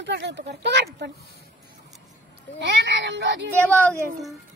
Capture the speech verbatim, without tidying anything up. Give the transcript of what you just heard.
पकड़ पकड़ पकड़। देवा हो गया।